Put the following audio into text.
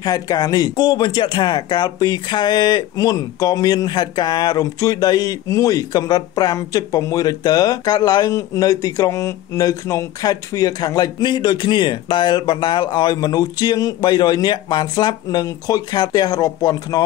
ហេតុការណ៍នេះ។ គួរបញ្ជាក់ថា កាលពីខែមុនក៏មានហេតុការណ៍រំជួយដីមួយកម្រិត 5.6 រិចទ័រកើតឡើងនៅទីក្រុងនៅក្នុងខេត្តទ្វារខាងលិចនេះដូចគ្នា ដែលបណ្ដាលឲ្យមនុស្សជាង300នាក់បានស្លាប់ និងខូចខាតផ្ទះរាប់ពាន់ខ្នង។